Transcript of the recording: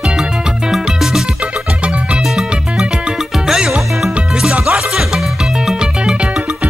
Eyo, Mr. Augustine.